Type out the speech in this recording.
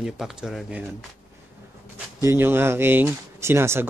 Manufacturer ngayon. Yun yung aking sinasagot.